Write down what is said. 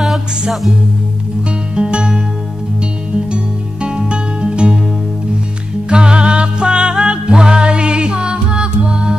Agsao. Kapagway.